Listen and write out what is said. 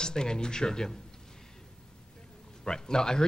Thing I need you to do. Right. Now, I heard.